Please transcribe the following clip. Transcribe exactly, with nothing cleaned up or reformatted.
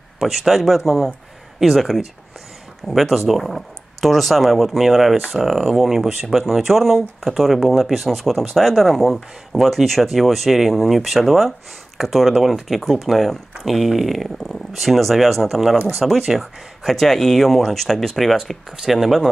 Почитать Бэтмена и закрыть. Это здорово. То же самое вот мне нравится в омнибусе Batman Eternal, который был написан Скоттом Снайдером. Он, в отличие от его серии на New пятьдесят два, которая довольно-таки крупная и сильно завязана там на разных событиях, хотя и ее можно читать без привязки к вселенной Бэтмена.